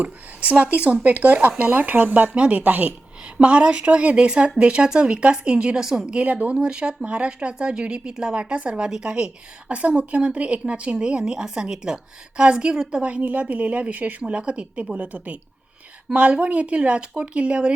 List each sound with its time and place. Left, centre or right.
0.0 s speech: right
5.8 s a woman's voice: centre
6.1 s speech: right
6.6 s a woman's voice: centre
13.0 s speech: right